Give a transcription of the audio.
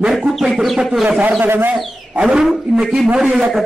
நெற்குப்பை திருப்பத்தூரை சார்ந்தவங்க. அவரும் இன்னைக்கு மோடி ஐயா.